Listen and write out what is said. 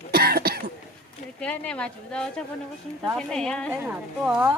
Nej mas tsum tau tso poj nug poj sib tuaj saib nej.